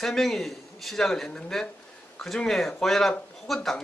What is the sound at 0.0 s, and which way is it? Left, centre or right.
Speech, centre.